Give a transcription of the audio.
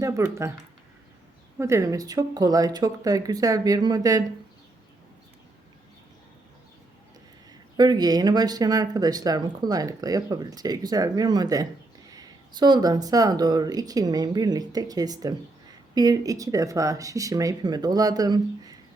De burada. Modelimiz çok kolay, çok da güzel bir model. Örgüye yeni başlayan arkadaşlarımın kolaylıkla yapabileceği güzel bir model. Soldan sağa doğru iki ilmeğimi birlikte kestim. Bir iki defa şişime ipimi doladım.